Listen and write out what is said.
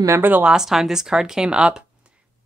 Remember the last time this card came up?